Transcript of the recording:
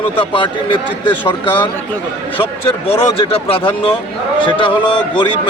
জনতা পার্টির নেতৃত্বে সরকার সবচেয়ে বড় যেটা প্রাধান্য সেটা হলো গরিব।